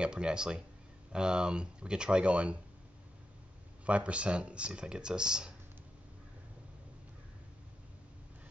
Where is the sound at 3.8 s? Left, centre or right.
Right.